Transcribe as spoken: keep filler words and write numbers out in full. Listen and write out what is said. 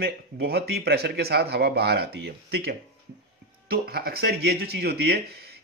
बहुत ही प्रेशर के साथ हवा बाहर आती है, ठीक है। तो अक्सर ये जो चीज होती है।